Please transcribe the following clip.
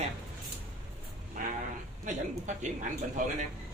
Mà nó vẫn phát triển mạnh bình thường anh em.